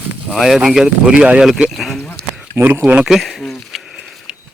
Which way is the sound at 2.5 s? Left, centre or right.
Right.